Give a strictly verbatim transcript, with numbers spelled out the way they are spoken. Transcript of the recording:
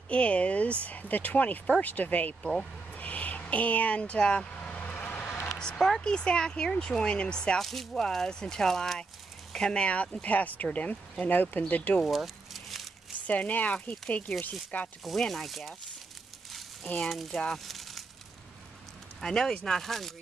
Is the twenty-first of April, and uh, Sparky's out here enjoying himself. He was until I come out and pestered him and opened the door. So now he figures he's got to go in, I guess. And uh, I know he's not hungry.